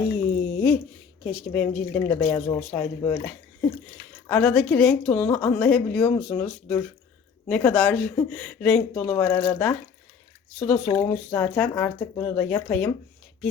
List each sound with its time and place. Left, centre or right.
0.0 s a sound: centre
1.2 s a woman's voice: centre
10.8 s speech: centre
11.1 s speech: centre